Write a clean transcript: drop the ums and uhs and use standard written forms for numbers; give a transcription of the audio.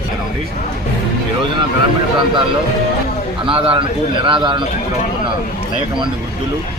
నుండి ఈ రోజున గ్రామీణ ప్రాంతాల్లో అనాదరణకు నిరాదరణకు గురవుతున్న అనేక మంది వృద్ధులు.